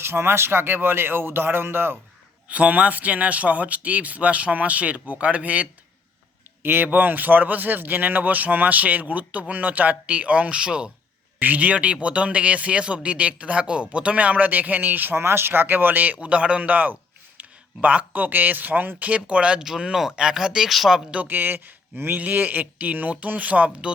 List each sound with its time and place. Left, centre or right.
0.0 s speech: right
2.5 s a man's voice: right
6.6 s speech: right
6.8 s speech: right; by 10.9 s centre
11.3 s a man's voice: right
15.2 s speech: right
19.8 s speech: centre
21.2 s a man's voice: right